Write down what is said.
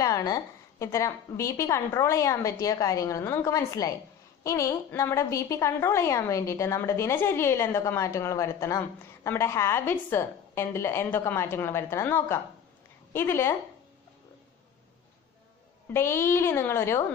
ആണ് ഇത്തരം BP control ചെയ്യാൻ പറ്റിയ കാര്യങ്ങളെന്ന് നിങ്ങൾക്ക് മനസ്സിലായി. ഇനി നമ്മുടെ BP control ചെയ്യാൻ വേണ്ടിയിട്ട് നമ്മുടെ ദിനചര്യയിൽ എന്തൊക്കെ മാറ്റങ്ങൾ വരുത്തണം, നമ്മുടെ ഹാബിറ്റ്സ് എന്തൊക്കെ മാറ്റങ്ങൾ വരുത്തണം നോക്കാം. ഇതിൽ ഡെയിലി നിങ്ങളൊരു